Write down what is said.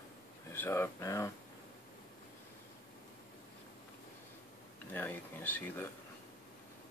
It's up now. Now you can see the